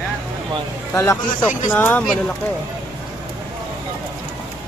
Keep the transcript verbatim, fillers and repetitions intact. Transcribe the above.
Talakitok na malalaki.